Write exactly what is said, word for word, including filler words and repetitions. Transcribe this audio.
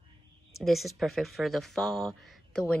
This is perfect for the fall, the winter.